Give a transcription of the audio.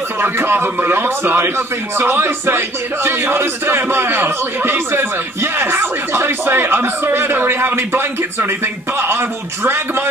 Full of carbon monoxide. So I say, do you want to stay at my house? He says, yes. I say, I'm sorry I don't really have any blankets or anything, but I will drag my